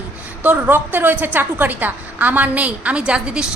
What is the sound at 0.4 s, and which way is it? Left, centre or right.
A woman's voice, right.